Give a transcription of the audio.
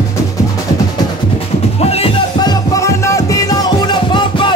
Halina't palakpakan natin ang unang pampa.